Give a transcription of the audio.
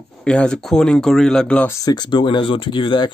It has a Corning Gorilla Glass 6 built in as well to give you the